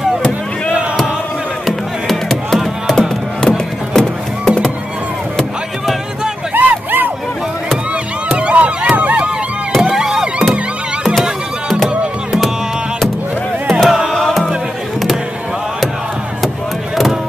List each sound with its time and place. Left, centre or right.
2.0 s music: centre
3.0 s music: centre
6.5 s vehicle: right
8.3 s run: right
9.7 s vehicle: centre
13.7 s a sound: centre
14.1 s music: centre